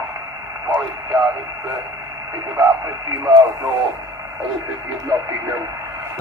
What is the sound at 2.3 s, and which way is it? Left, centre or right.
Speech, right.